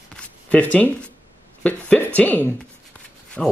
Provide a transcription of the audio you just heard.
15? Wait, 15? Oh,